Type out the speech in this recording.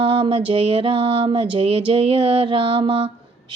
Jaya Rama Jaya Jaya Rama.